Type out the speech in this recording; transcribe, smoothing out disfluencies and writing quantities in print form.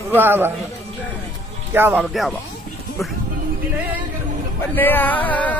वाह वाह, क्या बात, क्या बात।